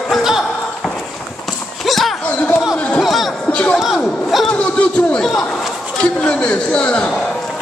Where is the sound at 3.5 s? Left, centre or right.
Centre.